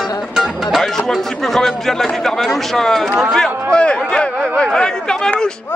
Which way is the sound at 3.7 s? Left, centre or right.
Centre.